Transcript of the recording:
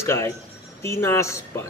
Sky, tinaspa.